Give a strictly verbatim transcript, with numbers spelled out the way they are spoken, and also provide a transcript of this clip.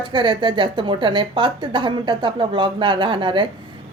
करायचा आहे, जास्त मोठा नाही, पाच ते दहा मिनिटाचा आपला ब्लॉग ना राहणार आहे.